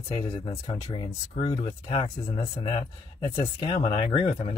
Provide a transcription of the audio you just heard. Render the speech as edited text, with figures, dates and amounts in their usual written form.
In this country and screwed with taxes and this and that. It's a scam, and I agree with him. It